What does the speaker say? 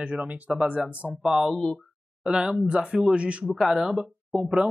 Geralmente está baseado em São Paulo, né? Um desafio logístico do caramba. Compramos.